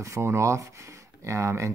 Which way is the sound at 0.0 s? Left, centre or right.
Right.